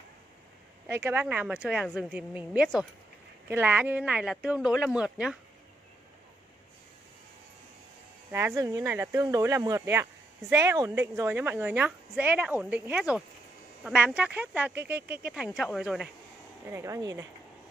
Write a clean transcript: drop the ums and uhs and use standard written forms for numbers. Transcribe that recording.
Đây các bác nào mà chơi hàng rừng thì mình biết rồi. Cái lá như thế này là tương đối là mượt nhá. Lá rừng như này là tương đối là mượt đấy ạ. Rễ ổn định rồi nhá mọi người nhá. Rễ đã ổn định hết rồi. Nó bám chắc hết ra cái thành chậu này rồi này. Đây này các bác nhìn này.